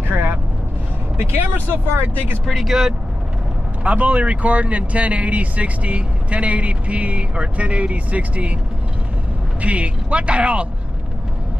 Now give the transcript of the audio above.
Crap. The camera so far I think is pretty good. I'm only recording in 1080 60, 1080p or 1080 60p. What the hell?